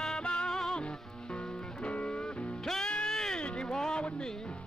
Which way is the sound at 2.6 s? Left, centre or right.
Centre.